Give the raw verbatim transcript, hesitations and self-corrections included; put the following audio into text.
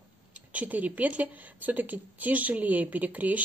четыре петли все-таки тяжелее перекрещивать.